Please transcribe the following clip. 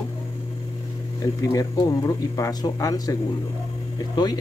El primer hombro y paso al segundo. Estoy